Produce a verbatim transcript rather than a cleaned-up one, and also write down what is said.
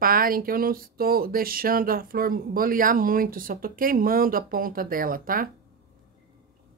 Reparem que eu não estou deixando a flor bolear muito, só tô queimando a ponta dela, tá?